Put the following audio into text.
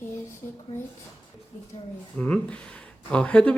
His secret Victoria.